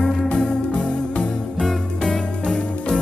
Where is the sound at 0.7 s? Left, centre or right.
Left.